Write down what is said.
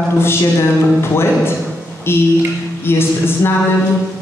7 płyt i jest znanym